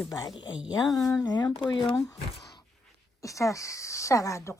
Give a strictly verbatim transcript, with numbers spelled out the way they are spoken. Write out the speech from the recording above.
Everybody, ayan. Ayan po yung isa sarado.